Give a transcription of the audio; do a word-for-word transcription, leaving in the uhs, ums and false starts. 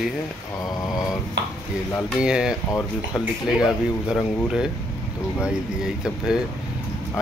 है और ये लालमी है और भी फल निकलेगा अभी, उधर अंगूर है। तो भाई यही सब है।